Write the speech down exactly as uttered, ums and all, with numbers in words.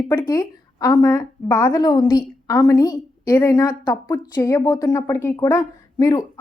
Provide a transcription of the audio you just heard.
ఇప్పటికే ఆమె బాధలో ఉంది. ఆమెని ఏదైనా తప్పు చేయబోతున్నప్పటికీ కూడా మీరు.